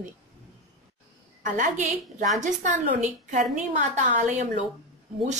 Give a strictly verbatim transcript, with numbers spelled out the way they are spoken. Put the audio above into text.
అలాగే రాజస్థాన్లోని కర్ణీమాత ఆలయంలో మూష.